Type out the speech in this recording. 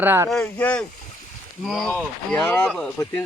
Yara fottí.